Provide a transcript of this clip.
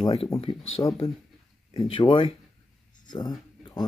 I like it when people sub and enjoy the content.